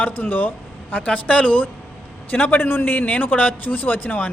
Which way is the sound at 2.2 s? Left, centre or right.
Left.